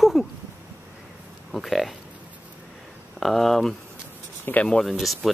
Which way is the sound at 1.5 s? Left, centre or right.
Centre.